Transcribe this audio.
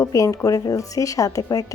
Paint করে ফেলছি, সাথে কয়েকটা।